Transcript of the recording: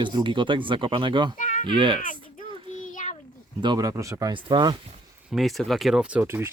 Jest drugi kotek z Zakopanego? Jest. Drugi jawnik. Dobra, proszę Państwa. Miejsce dla kierowcy oczywiście.